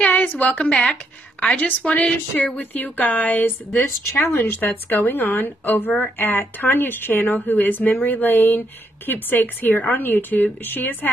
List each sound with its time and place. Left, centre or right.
0.1 s a woman's voice: left
2.6 s speech: left